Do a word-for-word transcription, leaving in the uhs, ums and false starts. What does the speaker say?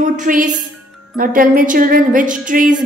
Two trees. Now tell me children, which tree is